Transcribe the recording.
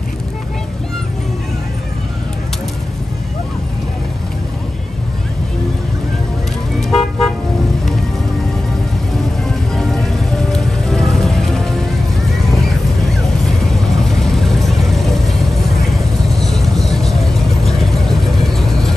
(no speech)